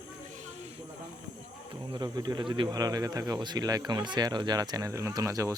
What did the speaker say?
তো বন্ধুরা, ভিডিওটা যদি ভালো লেগে থাকে অবশ্যই like, comment, share, ও যারা চ্যানেলে নতুন আছে অবশ্যই।